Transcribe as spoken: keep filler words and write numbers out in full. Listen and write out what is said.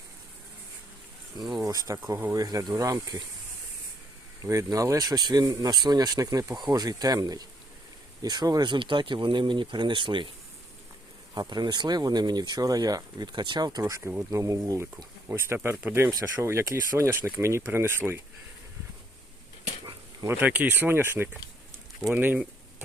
Ну, ось такого вигляду рамки видно, але щось він на соняшник не похожий, темний. І що в результаті вони мені принесли? А принесли вони мені, вчора я відкачав трошки в одному вулику. Ось тепер подивимося, що, який соняшник мені принесли. Отакий соняшник вони.